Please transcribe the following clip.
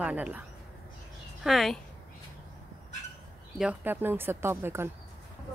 นั่นล่ะ Hi เดี๋ยวแป๊บนึง stop ไว้ก่อน